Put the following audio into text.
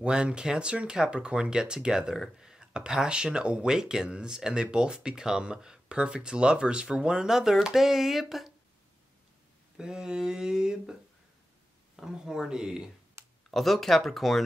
When Cancer and Capricorn get together, a passion awakens and they both become perfect lovers for one another, babe. Babe, I'm horny. Although Capricorn